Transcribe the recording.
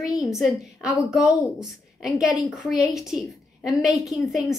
Dreams and our goals and getting creative and making things.